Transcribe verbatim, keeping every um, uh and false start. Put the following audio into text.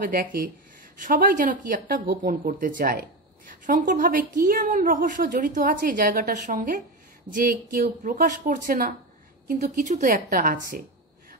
দেখে, সবাই যেন কি একটা গোপন করতে চায়। শঙ্কর ভাবে কি এমন রহস্য জড়িত আছে এই জায়গাটার সঙ্গে যে কেউ প্রকাশ করছে না, কিন্তু কিছু তো একটা আছে।